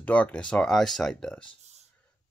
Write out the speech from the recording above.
Darkness, our eyesight does.